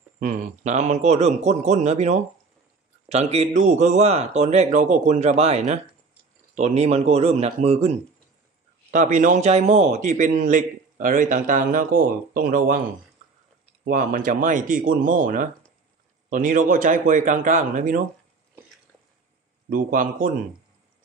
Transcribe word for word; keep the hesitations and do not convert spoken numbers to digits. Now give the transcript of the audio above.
อืมน้ำมันก็เริ่มข้นๆนะพี่น้อง สังเกตดูคือว่าตอนแรกเราก็คนระบายนะ ตอนนี้มันก็เริ่มหนักมือขึ้น ถ้าพี่น้องใช้หม้อที่เป็นเหล็กอะไรต่างๆนะก็ต้องระวัง ว่ามันจะไหม้ที่ก้นหม้อนะ ตอนนี้เราก็ใช้ไฟกลางๆนะพี่น้อง ดูความข้น